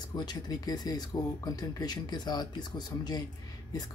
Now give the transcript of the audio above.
इसको अच्छे तरीके से, इसको कंसंट्रेशन के साथ इसको समझें। इसका।